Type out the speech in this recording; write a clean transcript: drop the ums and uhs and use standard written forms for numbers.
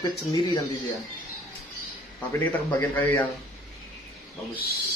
Sendiri nanti dia. Tapi ini kita ke bagian kayu yang bagus.